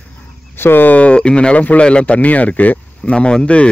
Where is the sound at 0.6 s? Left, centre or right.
Left.